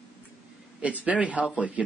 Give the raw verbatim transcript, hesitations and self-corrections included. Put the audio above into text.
It's very helpful if you